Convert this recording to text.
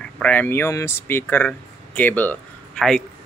Premium speaker cable high.